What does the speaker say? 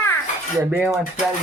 બે સ્ટાઇલ.